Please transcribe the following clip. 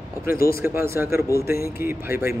अपने दोस्त के पास जाकर बोलते हैं कि भाई भाई।